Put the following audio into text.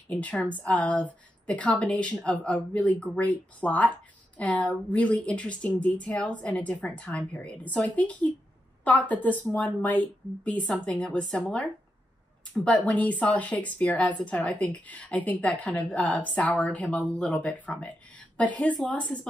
In terms of the combination of a really great plot, really interesting details, and a different time period. So I think he thought that this one might be something that was similar. But when he saw Shakespeare as a title, I think that kind of soured him a little bit from it. But his loss is